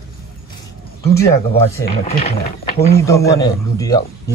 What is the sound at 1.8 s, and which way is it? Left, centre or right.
Speech, left.